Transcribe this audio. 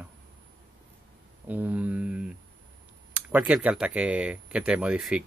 Cualquier carta que te modifique.